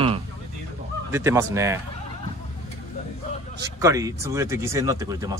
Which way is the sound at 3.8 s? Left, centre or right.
Centre.